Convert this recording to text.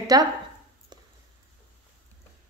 Up.